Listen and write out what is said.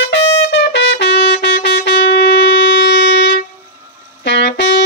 (no speech)